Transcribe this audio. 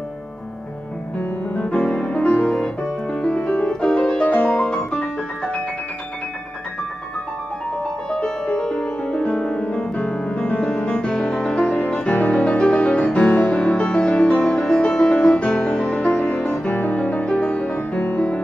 (no speech)